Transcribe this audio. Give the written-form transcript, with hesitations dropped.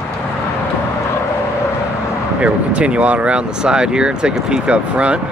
Here, we'll continue on around the side here and take a peek up front.